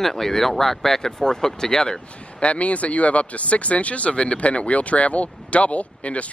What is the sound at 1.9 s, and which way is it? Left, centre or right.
Speech, left.